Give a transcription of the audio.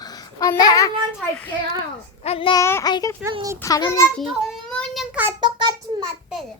아, 네. 다른만 잘게요. 아, 네, 알겠습니다. 다람쥐. 동물은 다 똑같이 맞대요.